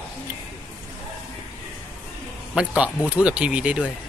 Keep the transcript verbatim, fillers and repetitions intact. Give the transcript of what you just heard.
มันเกาะบลูทูธกับทีวีได้ด้วย